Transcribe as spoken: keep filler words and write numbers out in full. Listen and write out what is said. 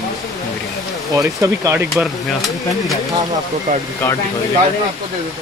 और इसका भी कार्ड एक बार मैं हाँ मैं आपको कार्ड कार्ड दिखा दीजिए। कार्ड मैं आपको दे देता हूँ।